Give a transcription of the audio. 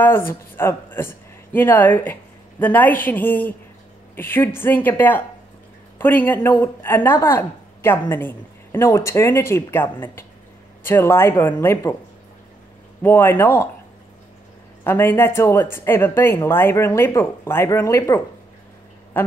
You know, the nation here should think about putting another government in, an alternative government to Labor and Liberal. Why not? I mean, that's all it's ever been, Labor and Liberal, Labor and Liberal. I